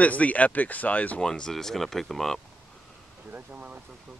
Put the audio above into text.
It's the epic size ones that it's going to pick them up. Did I turn my lights off?